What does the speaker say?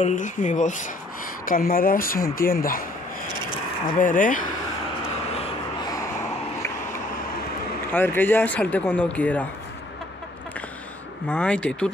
Mi voz calmada se entienda. A ver, ¿eh? A ver, que ella salte cuando quiera. Maite, tú.